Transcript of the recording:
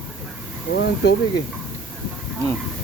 Walang tubig eh.